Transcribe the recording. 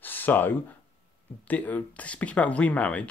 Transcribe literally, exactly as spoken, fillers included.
So, the, uh, speaking about remarriage.